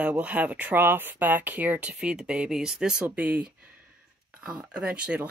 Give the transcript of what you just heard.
We'll have a trough back here to feed the babies. This will be, eventually it'll